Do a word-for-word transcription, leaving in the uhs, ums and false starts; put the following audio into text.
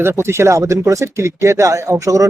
হাজার পঁচিশ সালে আবেদন করেছেন, ক্লিক অংশগ্রহণ।